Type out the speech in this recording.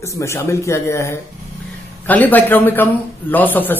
इसमें शामिल किया गया है। Kali bichromicum loss of.